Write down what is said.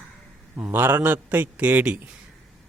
மரணத்தை தேடி.